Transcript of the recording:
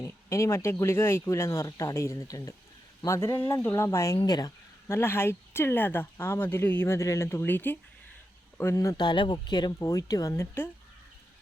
ഇനി മറ്റേ ഗുളിക കഴിക്കൂലെന്ന് പറഞ്ഞിട്ട് അവിടെ ഇരുന്നിട്ടുണ്ട്. മതിലെല്ലാം തുള്ളാൻ ഭയങ്കര നല്ല ഹൈറ്റുള്ള അതാ ആ മതിലും ഈ മതിലെല്ലാം തുള്ളിയിട്ട് ഒന്ന് തല പൊക്കിയരം പോയിട്ട് വന്നിട്ട്.